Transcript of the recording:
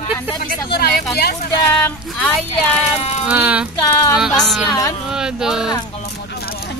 Anda bisa gunakan udang, ayam, ikan, bahkan orang kalau mau dimakan.